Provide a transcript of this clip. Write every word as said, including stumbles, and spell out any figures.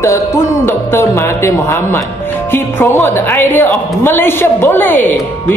Tun Doctor Mahathir Mohamad. He promoted the idea of Malaysia Boleh, which